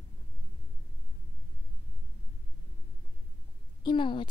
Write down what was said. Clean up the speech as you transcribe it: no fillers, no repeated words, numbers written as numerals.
今は。